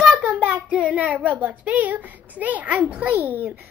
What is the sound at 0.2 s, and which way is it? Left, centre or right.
A child's voice, centre.